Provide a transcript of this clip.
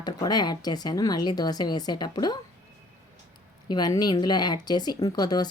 కూడా యాడ్ చేశాను. మళ్ళీ దోశ వేసేటప్పుడు ఇవన్నీ ఇందులో యాడ్ చేసి ఇంకో దోశ.